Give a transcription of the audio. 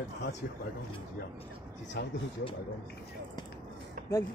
拔900公尺是长度900公尺。咱。